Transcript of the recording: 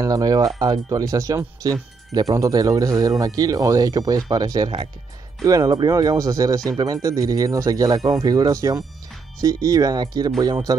En la nueva actualización, sí, de pronto te logres hacer una kill o de hecho puedes parecer hacker. Y bueno, lo primero que vamos a hacer es simplemente dirigirnos aquí a la configuración, sí, y vean, aquí les voy a mostrar.